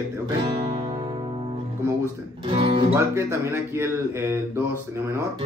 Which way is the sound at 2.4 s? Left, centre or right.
Centre.